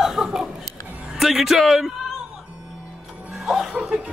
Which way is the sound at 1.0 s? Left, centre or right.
Centre.